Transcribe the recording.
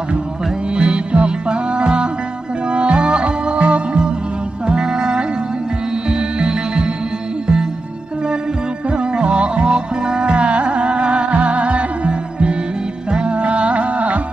បីចំប៉ាក្រអូបសាយក្លិនក្រអូបផ្លែពីផ្កា។